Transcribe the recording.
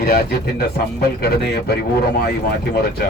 രാജ്യത്തിന്റെ സമ്പൽഘടനയെ പരിപൂർണമായി മാറ്റിമറിച്ച.